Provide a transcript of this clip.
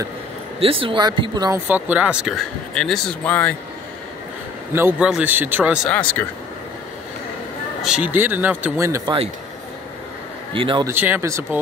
This is why people don't fuck with Asuka. And this is why no brother should trust Asuka. She did enough to win the fight. You know, the champ is supposed